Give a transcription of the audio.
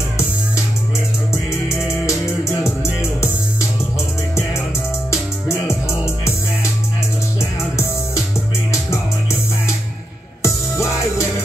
Have a rear, just a little. Hold me down, just hold me back. And that's the sound of me calling you back. White women.